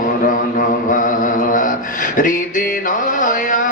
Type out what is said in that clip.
মরণ বালা হৃদি নয়।